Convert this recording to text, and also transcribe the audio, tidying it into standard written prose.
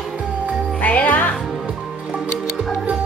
Bậy đó.